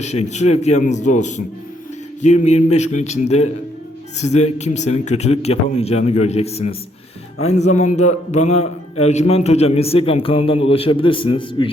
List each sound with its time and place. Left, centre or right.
0.0 s a man's voice: left